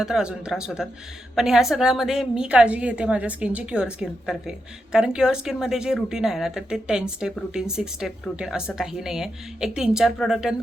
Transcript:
तर अजून त्रास होतात. पण ह्या सगळ्यामध्ये मी काळजी घेते माझ्या स्किनची क्युअर स्किनतर्फे, कारण क्युअर स्किनमध्ये जे रुटीन आहे ना, तर ते 10 step routine, 6 step routine असं काही नाही आहे. एक 3-4 प्रोडक्ट.